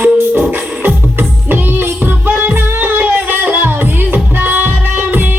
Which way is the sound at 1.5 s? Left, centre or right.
Right.